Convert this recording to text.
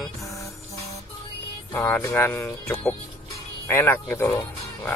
dengan cukup enak gitu loh.